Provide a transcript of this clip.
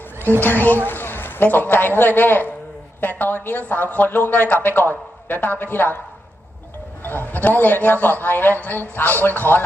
ดูใจ สมใจเพื่อนแน่ แต่ตอนนี้ทั้งสามคนล่วงหน้ากลับไปก่อน เดี๋ยวตามไปทีหลัง ได้เลย เดินทางปลอดภัยนะ ทั้งสามคนขอ